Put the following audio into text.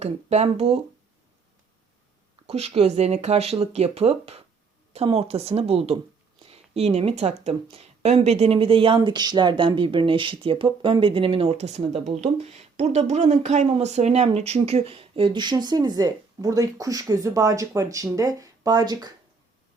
Bakın ben bu kuş gözlerini karşılık yapıp tam ortasını buldum. İğnemi taktım. Ön bedenimi de yan dikişlerden birbirine eşit yapıp ön bedenimin ortasını da buldum. Burada buranın kaymaması önemli çünkü düşünsenize burada kuş gözü bağcık var içinde. Bağcık.